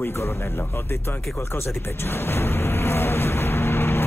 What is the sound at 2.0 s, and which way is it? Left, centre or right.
Music, left.